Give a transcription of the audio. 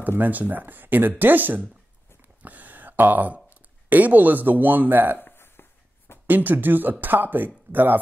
To mention that. In addition, Abel is the one that introduced a topic that I